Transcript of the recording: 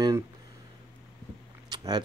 That's